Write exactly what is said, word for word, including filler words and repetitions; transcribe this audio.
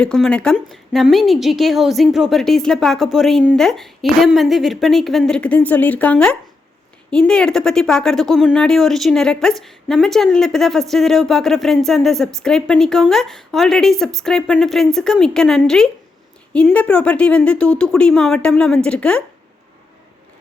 அனைவருக்கும் வணக்கம். நம்ம இன்னைக்கு ஜிகே ஹவுசிங் ப்ராப்பர்ட்டிஸில் பார்க்க போகிற இந்த இடம் வந்து விற்பனைக்கு வந்திருக்குதுன்னு சொல்லியிருக்காங்க. இந்த இடத்த பற்றி பார்க்குறதுக்கு முன்னாடி ஒரு சின்ன ரெக்வஸ்ட். நம்ம சேனலில் இப்போ தான் ஃபஸ்ட்டு தடவை பார்க்குற ஃப்ரெண்ட்ஸ் அந்த சப்ஸ்கிரைப் பண்ணிக்கோங்க. ஆல்ரெடி சப்ஸ்கிரைப் பண்ண ஃப்ரெண்ட்ஸுக்கு மிக்க நன்றி. இந்த ப்ராப்பர்ட்டி வந்து தூத்துக்குடி மாவட்டம்ல அமைஞ்சிருக்கு.